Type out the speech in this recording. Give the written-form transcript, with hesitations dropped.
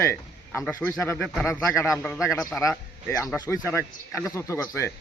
আমরা সই ছাড়াদের তারা জায়গাটা, আমরা জায়গাটা তারা আমরা সই ছাড়া কাগজপত্র করছে।